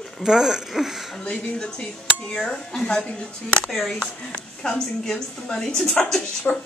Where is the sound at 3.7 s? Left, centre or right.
Centre.